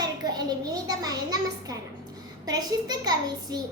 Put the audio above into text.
എല്ലാവർക്കും എന്റെ വിനീതമായ നമസ്കാരം. പ്രശസ്ത കവി ശ്രീ.